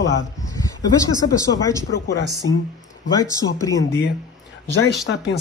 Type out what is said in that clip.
Lado. Eu vejo que essa pessoa vai te procurar sim, vai te surpreender, já está pensando.